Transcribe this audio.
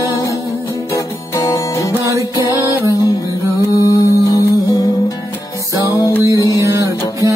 Di balik karang biru.